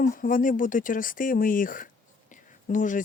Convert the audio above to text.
Вони будуть рости, ми їх ножицями.